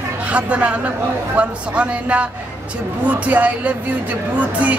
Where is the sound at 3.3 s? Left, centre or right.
Centre.